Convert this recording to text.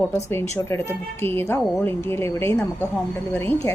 Photo screenshot എടുത്ത് book ചെയ്യുക. All ഇന്ത്യയിൽ എവിടെയും നമുക്ക് ഹോം ഡെലിവറിയും ക്യാഷ്.